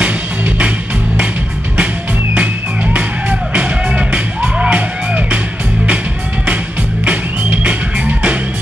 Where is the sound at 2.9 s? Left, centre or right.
Right.